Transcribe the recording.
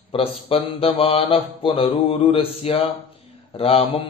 ప్రస్పందమానః పునరూరురస్య రామం.